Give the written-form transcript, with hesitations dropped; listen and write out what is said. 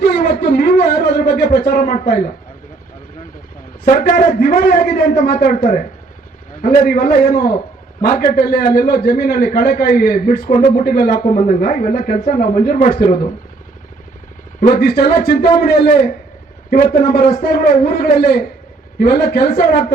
ಇವತ್ತು ನೀವು ಯಾರು ಅದ್ರ ಬಗ್ಗೆ ಪ್ರಚಾರ ಮಾಡ್ತಾ ಇಲ್ಲ. ಸರ್ಕಾರ ದಿವಾಳಿ ಆಗಿದೆ ಅಂತ ಮಾತಾಡ್ತಾರೆ. ಹಂಗಾದ್ರೆ ಇವೆಲ್ಲ ಏನು ಮಾರ್ಕೆಟ್ ಅಲ್ಲಿ ಅಲ್ಲೆಲ್ಲೋ ಜಮೀನಲ್ಲಿ ಕಳೆಕಾಯಿ ಬಿಡಿಸ್ಕೊಂಡು ಮೂಟೆಗಳಲ್ಲಿ ಹಾಕೊಂಡ್ ಬಂದಂಗ ಇವೆಲ್ಲ ಕೆಲಸ ನಾವು ಮಂಜೂರು ಮಾಡಿಸ್ತಿರೋದು. ಇವತ್ತು ಇಷ್ಟೆಲ್ಲ ಚಿಂತಾಮಣಿಯಲ್ಲಿ ಇವತ್ತು ನಮ್ಮ ರಸ್ತೆಗಳು, ಊರುಗಳಲ್ಲಿ ಇವೆಲ್ಲ ಕೆಲಸಗಳಾಗ್ತಾ.